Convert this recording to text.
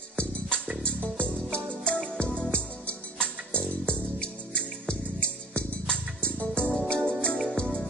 (no speech)